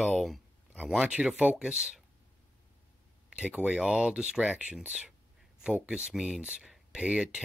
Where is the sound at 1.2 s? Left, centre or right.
Right.